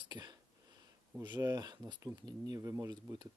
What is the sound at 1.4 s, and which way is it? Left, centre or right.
Speech, right.